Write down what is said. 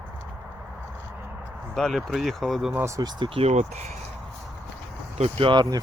Далі приїхали до нас ось такі от топіарні.